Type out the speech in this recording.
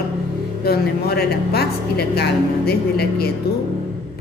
Donde mora la paz y la calma, desde la quietud.